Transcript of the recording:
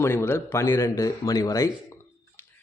மணி முதல் 12 மணி வரை.